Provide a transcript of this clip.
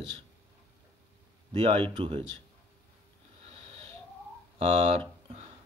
দিয়ে I2 হয়েছে। আর